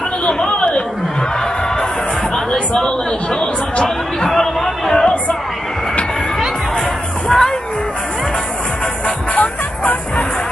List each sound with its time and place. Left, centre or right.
0.3 s chatter: left
2.3 s a sound: centre
3.3 s chatter: left
4.3 s a sound: centre
7.2 s music: centre
9.3 s music: left